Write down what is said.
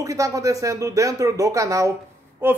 O que está acontecendo dentro do canal.